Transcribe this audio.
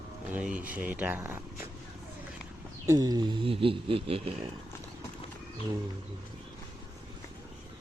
এই সেইটা।